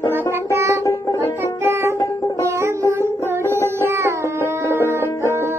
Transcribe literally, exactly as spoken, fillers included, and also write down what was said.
কথাটা কথাটা কেমন করিয়া।